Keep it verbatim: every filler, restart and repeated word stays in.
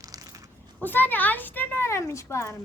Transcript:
O sadece Aliş'ten öğrenmiş bağırmayı.